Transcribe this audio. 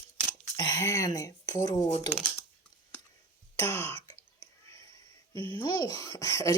Гени, породу. Так. Ну,